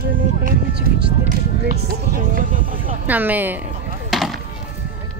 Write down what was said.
Не направихме, че прочетете библейците. Ами.